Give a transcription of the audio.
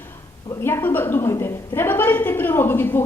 Як ви думаєте, треба берегти природу від